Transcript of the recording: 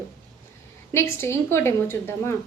Next ఇంకో demo చూద్దామా?